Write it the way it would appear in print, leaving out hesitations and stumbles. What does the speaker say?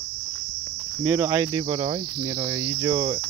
मेरो आइडीबाट है, मेरो हिजो।